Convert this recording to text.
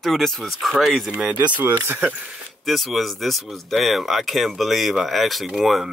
Through this was crazy, man. This was damn. I can't believe I actually won,